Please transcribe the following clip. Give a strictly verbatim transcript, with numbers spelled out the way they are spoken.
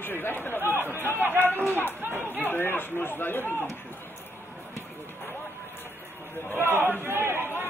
Zaś teraz odskoczyć. Bo to jest może za jeden to musi.